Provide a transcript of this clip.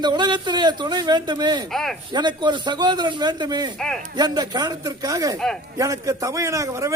இந்த உலகத்திலேயே துணை வேண்டுமே, எனக்கு ஒரு சகோதரன் வேண்டுமே என்ற காரணத்திற்காக எனக்கு தமையனாக வர.